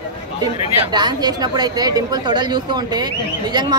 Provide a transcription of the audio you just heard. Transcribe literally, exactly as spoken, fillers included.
Dance చేసినప్పుడు అయితే డింపుల్ తొడలు చూస్తూ ఉంటే నిజంగా.